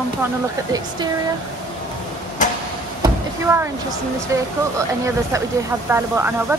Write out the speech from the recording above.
One final look at the exterior. If you are interested in this vehicle or any others that we do have available on our